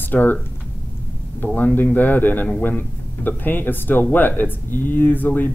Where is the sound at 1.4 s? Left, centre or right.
Left.